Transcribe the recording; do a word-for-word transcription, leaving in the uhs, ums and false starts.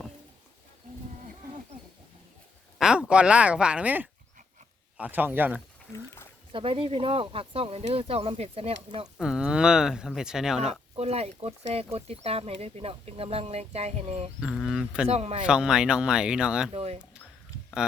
เอ้าก่อนล่าก็ฝากนะแม่ ฝากช่องเจ้านะ สบายดีพี่น้องผักซ่องไอเด้อซ่องน้ำเผ็ด Channel พี่น้อง อืมทำเพจ Channel เนาะ กดไลค์กดแชร์กดติดตามให้ด้วยพี่น้องเป็นกำลังแรงใจให้แน่ อืมเพิ่น ช่องใหม่ ช่องใหม่น้องใหม่พี่น้องอ่ะ โดย อ่า